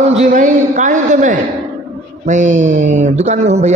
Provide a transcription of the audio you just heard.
जी मैं कहाँ थे? मैं दुकान में हूँ भैया।